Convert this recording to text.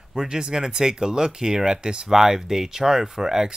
We're just going to take a look here at this 5-day chart for